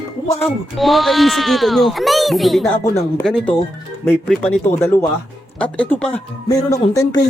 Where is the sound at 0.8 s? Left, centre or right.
Centre.